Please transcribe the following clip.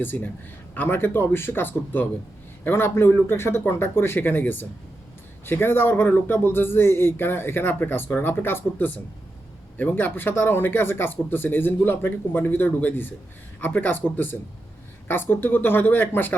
গেছি না, আমাকে তো অবশ্যই কাজ করতে হবে। এখন আপনি ওই লোকটার সাথে কন্ট্যাক্ট করে সেখানে গেছেন, সেখানে যাওয়ার পরে লোকটা বলতেছে যে এইখানে এখানে আপনি কাজ করেন, আপনি কাজ করতেছেন এবং কি আপনার সাথে আরও অনেকে আছে কাজ করতেছেন, এজেন্টগুলো আপনাকে কোম্পানির ভিতরে ঢুকাই দিয়েছে, আপনি কাজ করতেছেন, কাজ করতে করতে হয়তো এক মাস।